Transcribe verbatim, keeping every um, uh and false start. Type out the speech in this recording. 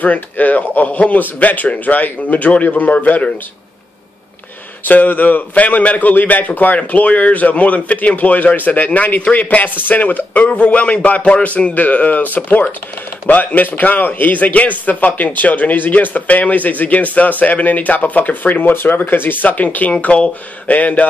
Uh, homeless veterans, right? Majority of them are veterans. So the Family Medical Leave Act required employers of more than fifty employees, I already said that. ninety-three, it passed the Senate with overwhelming bipartisan uh, support. But Mitch McConnell, he's against the fucking children. He's against the families. He's against us having any type of fucking freedom whatsoever because he's sucking King Coal and uh,